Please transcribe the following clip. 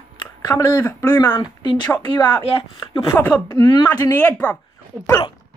Can't believe Blue Man didn't chuck you out, yeah? You're proper mad in the head, bruv.